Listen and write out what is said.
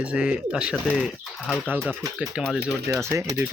যে তার সাথে হালকা হালকা ফুটকে একটা মাঝে জোর দেওয়া আছে, এই দুইটা।